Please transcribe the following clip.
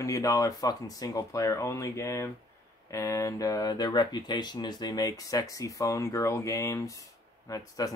$70 fucking single player only game. And their reputation is they make sexy phone girl games. That doesn't